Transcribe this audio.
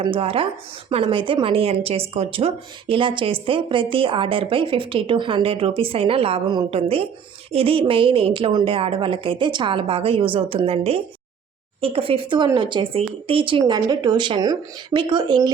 ద్వారా మనమైతే money earn చేసుకోవచ్చు. ఇలా చేస్తే ప్రతి ఆర్డర్పై 50 to 100 rupees అయినా లాభం ఉంటుంది. ఇది మెయిన్ ఇంట్లో ఉండే ఆడవాళ్ళకైతే చాలా బాగా యూజ్ అవుతుందండి. ఇక ఫిఫ్త్ వన్ వచ్చేసి teaching and tuition. మీకు ఇంగ్లీష్.